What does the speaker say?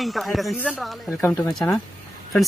ఇంకా సీజన్ రాలేదు. Welcome to my channel friends.